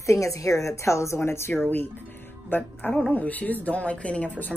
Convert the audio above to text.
Thing is here that tells when it's your week. But I don't know, she just don't like cleaning it for some